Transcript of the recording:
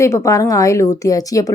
இப்போ பாருங்கள், ஆயில் ஊற்றியாச்சு. எப்போ.